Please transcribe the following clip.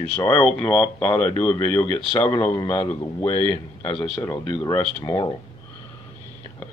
So I opened them up, thought I'd do a video, get 7 of them out of the way, and as I said, I'll do the rest tomorrow.